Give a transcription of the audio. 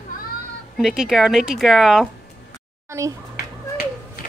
Nikki girl, Nikki girl. Honey.